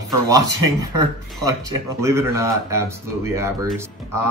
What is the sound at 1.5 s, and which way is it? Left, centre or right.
Speech, centre.